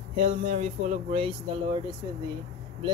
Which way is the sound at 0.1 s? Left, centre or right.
Right.